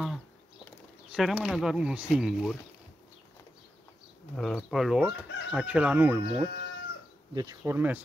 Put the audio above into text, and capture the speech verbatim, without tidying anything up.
Să rămână doar unul singur pe loc, acela nu-l mut, deci formez.